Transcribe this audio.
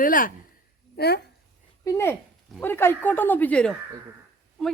അല്ലേ? പിന്നെ ഒരു കൈക്കോട്ടൊന്ന് ഒപ്പിച്ചു തരുമോ?